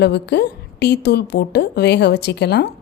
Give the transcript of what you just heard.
அளவுக்கு டீ தூள் போட்டு வேக வச்சிக்கலாம்.